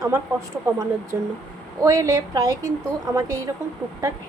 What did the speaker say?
আমার কষ্ট কমানোর জন্য। ও এলে প্রায় কিন্তু আমাকে এইরকম টুকটাক।